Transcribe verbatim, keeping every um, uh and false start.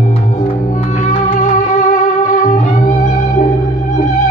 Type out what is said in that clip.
(no speech)